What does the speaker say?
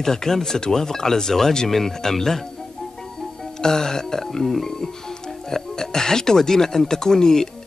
إذا كانت ستوافق على الزواج منه أم لا. هل تودين أن تكوني